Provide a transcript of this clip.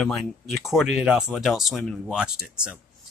of mine recorded it off of Adult Swim and we watched it. So.